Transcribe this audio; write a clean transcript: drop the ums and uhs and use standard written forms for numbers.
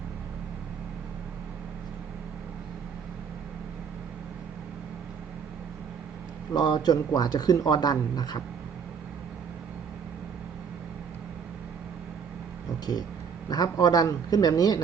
รอจนกว่าจะขึ้น all done นะครับ โอเคนะครับ all done ขึ้นแบบนี้